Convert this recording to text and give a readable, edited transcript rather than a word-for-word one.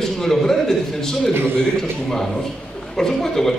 Es uno de los grandes defensores de los derechos humanos. Por supuesto,